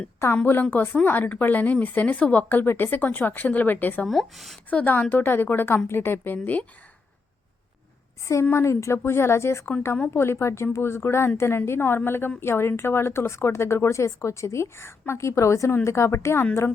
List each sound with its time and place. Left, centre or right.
0.4 s a woman's voice: left
2.5 s speech: left
4.0 s speech: centre
4.7 s a woman's voice: left
8.2 s a woman's voice: left